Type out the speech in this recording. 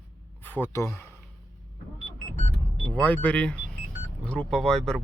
Фото у Вайбері, група Viber.